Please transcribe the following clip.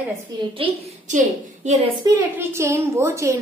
Respiratory chain. ये respiratory chain वो chain.